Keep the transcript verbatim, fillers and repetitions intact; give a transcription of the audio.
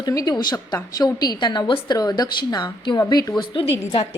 तुम्ही देऊ शकता. शेवटी त्यांना वस्त्र, दक्षिणा किंवा भेटवस्तू दिली जाते.